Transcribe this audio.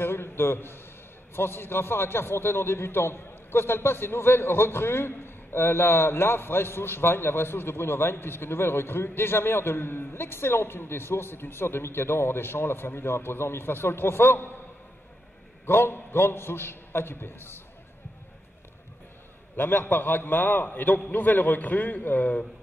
De Francis Graffard à Clairefontaine en débutant. Costalpa, c'est nouvelle recrue, la vraie souche Vagne, la vraie souche de Bruno Vagne, puisque nouvelle recrue, déjà mère de l'excellente Une des Sources, c'est une sœur de Mikadon hors des champs, la famille de Imposant, Mifasol, trop fort. Grande, grande souche AQPS. La mère par Ragmar est donc nouvelle recrue.